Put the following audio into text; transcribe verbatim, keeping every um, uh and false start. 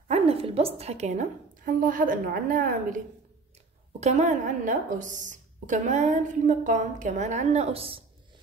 عنا في البسط حكينا هنلاحظ إنه عنا عاملة، وكمان عنا أس، وكمان في المقام كمان عنا أس.